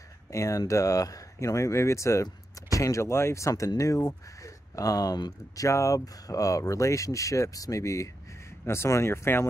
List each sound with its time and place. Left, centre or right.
0.3 s speech: left
5.7 s speech: left